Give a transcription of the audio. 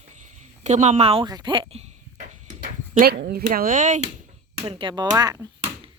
ຄືມາເມົາຄັກแท้ เร่งอยู่พี่น้องเอ้ย เพิ่นก็บ่ว่าง